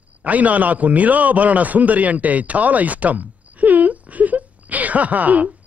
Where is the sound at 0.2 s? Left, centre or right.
Right.